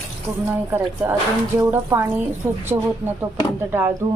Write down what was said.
पूर्ण हे करायचं. अजून जेवढं पाणी स्वच्छ होत नाही तोपर्यंत डाळ धुवून.